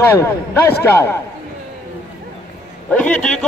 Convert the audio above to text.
Nice guy. If you do go.